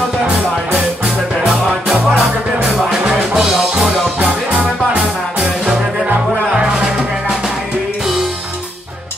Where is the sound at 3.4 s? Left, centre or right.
Centre.